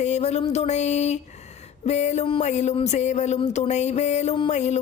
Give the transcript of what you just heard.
சேவலும் துணை. வேலும் மயிலும் சேவலும் துணை. வேலும் மயிலும்.